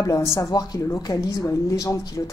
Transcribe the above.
à un savoir qui le localise ou à une légende qui le